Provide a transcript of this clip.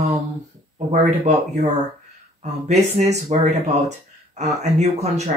Worried about your business, worried about a new contract.